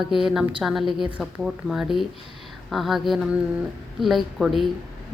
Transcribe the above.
ಹಾಗೆ ನಮ್ಮ ಚಾನಲಿಗೆ ಸಪೋರ್ಟ್ ಮಾಡಿ, ಹಾಗೆ ನಮ್ಮ ಲೈಕ್ ಕೊಡಿ.